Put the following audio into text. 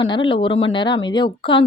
மணி நேரம் இல்லை 1 மணி நேரம் அமைதியாக உட்காந்து.